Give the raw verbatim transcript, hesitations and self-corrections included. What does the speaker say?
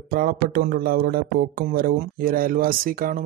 വെപ്രാളപ്പെട്ടുകൊണ്ടുള്ള അവരുടെ പോക്കും വരവും ഈ ഒരു അയൽവാസി കാണും.